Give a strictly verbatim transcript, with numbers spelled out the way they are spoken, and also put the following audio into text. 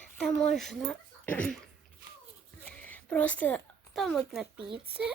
Там можна просто там одна піца.